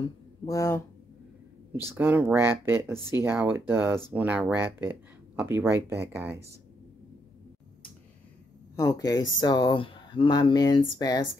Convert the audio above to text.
Well, I'm just going to wrap it and see how it does when I wrap it. I'll be right back, guys. Okay, so my men's basket.